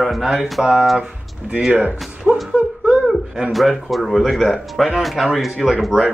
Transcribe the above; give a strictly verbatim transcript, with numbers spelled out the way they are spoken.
ninety-five D X. And red corduroy, look at that. Right now on camera you see like a bright